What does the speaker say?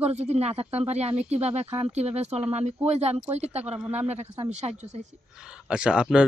ঘরে যদি না থাকতাম পারি, আমি কিভাবে খাম, কিভাবে চলাম, আমি কই যাম, কই কিতা করাবো না, আপনার কাছে আমি সাহায্য চাইছি। আচ্ছা, আপনার।